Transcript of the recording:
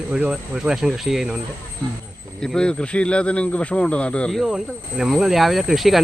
ഒരു പ്രാവശ്യം കൃഷി ചെയ്യുന്നുണ്ട്. ഇപ്പോൾ കൃഷിയില്ലാത്ത നിങ്ങൾക്ക് വിഷമമുണ്ടോ നാട്ടുകാർക്ക്? അയ്യോ ഉണ്ട്. നമ്മൾ രാവിലെ കൃഷി.